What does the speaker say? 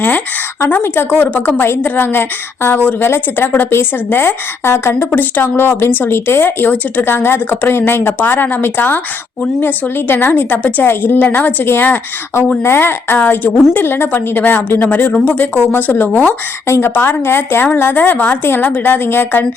அனாமிகாவுக்கு ஒரு பக்கம் பயந்துடுறாங்க. ஒரு வேளை சித்ரா கூட பேசுறத கண்டுபிடிச்சிட்டாங்களோ அப்படின்னு சொல்லிட்டு யோசிச்சுட்டு இருக்காங்க. அதுக்கப்புறம் என்ன, இங்க பாரு அனாமிகா, உண்மையை சொல்லிட்டேன்னா நீ தப்பிச்ச, இல்லைன்னா வச்சுக்கேன் உன்னை உண்டு இல்லைன்னு பண்ணிடுவேன் அப்படின்ற மாதிரி ரொம்பவே கோவமா சொல்லுவோம். இங்க பாருங்க, தேவையில்லாத வார்த்தையெல்லாம் விடாதீங்க.